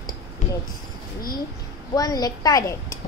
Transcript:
Let's see. One leg parrot.